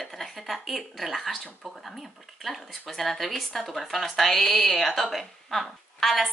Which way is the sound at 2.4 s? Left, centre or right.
Centre.